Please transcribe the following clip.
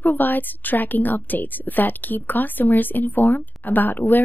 Provides tracking updates that keep customers informed about where